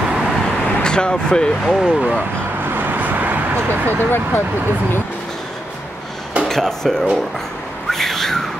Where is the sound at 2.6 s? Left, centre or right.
Right.